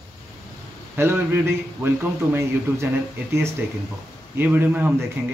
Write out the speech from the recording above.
Hello everybody, welcome to my YouTube channel ATS Tech Info. ये video में हम देखेंगे।